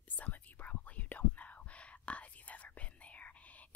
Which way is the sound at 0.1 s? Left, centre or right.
Left.